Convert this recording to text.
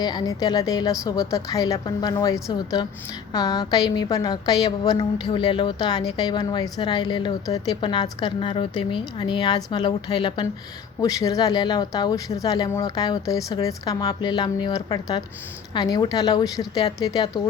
आणि त्याला द्यायला सोबत खायला पण बनवायचं होतं. काही मी काही बनवून ठेवलेलं होतं आणि काही बनवायचं राहिलेलं होतं, ते पण आज करणार होते मी. आणि आज मला उठायला पण उशीर झालेला होता. उशीर झाल्यामुळं काय होतं आहे, सगळेच कामं आपले लांबणीवर पडतात आणि उठायला उशीर, त्यातले त्यात.